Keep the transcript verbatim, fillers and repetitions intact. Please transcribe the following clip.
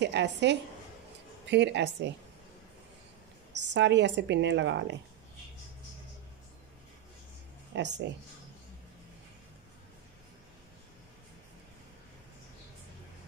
ऐसे, फिर ऐसे, सारी ऐसे पिन्ने लगा लें ऐसे।